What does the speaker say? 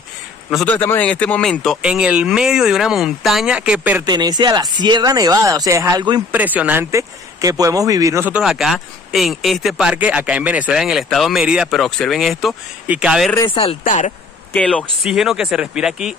Nosotros estamos en este momento en el medio de una montaña que pertenece a la Sierra Nevada. O sea, es algo impresionante que podemos vivir nosotros acá en este parque, acá en Venezuela, en el estado Mérida. Pero observen esto y cabe resaltar que el oxígeno que se respira aquí